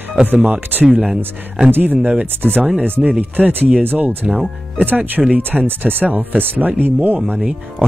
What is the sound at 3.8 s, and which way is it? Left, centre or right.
Speech, right.